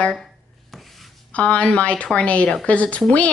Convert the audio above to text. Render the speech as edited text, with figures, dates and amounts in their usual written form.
On my tornado, because it's wind.